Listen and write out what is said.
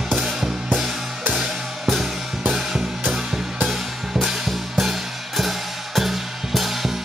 (no speech)